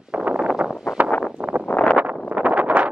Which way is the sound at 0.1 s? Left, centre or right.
Right.